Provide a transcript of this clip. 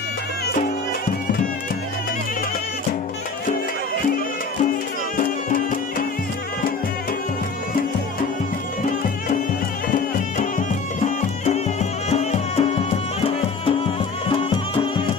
(no speech)